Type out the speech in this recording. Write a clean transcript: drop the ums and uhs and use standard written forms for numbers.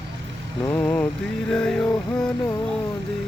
নদী রে ওহ নদী।